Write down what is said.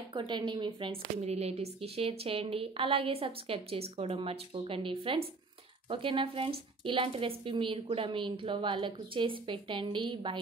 కొట్టండి, మీ ఫ్రెండ్స్కి మీ రిలేటివ్స్కి షేర్ చేయండి. అలాగే సబ్స్క్రైబ్ చేసుకోవడం మర్చిపోకండి ఫ్రెండ్స్. ఓకేనా ఫ్రెండ్స్, ఇలాంటి రెసిపీ మీరు కూడా మీ ఇంట్లో వాళ్ళకు చేసి పెట్టండి. బయట.